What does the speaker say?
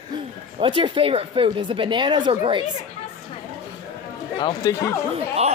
What's your favorite food? Is it bananas or grapes? I don't think he. Oh.